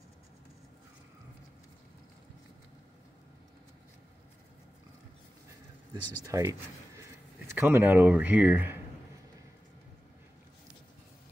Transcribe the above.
This is tight. It's coming out over here.